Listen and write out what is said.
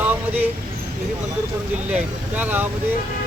गावामध्ये विहिरी मंजूर करून दिलेली आहेत. त्या गावामध्ये.